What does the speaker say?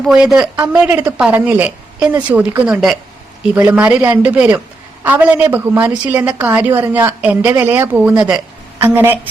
പോയത് അമ്മയുടെ അടുത്ത് പറഞ്ഞില്ലേ എന്ന് ചോദിക്കുന്നുണ്ട്. ഇവളുമാര് രണ്ടുപേരും അവൾ എന്നെ ബഹുമാനിച്ചില്ലെന്ന കാര്യം അറിഞ്ഞ എന്റെ വിലയാ പോകുന്നത്. അങ്ങനെ.